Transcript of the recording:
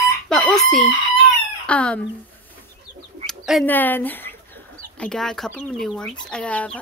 But we'll see. And then I got a couple of new ones. I have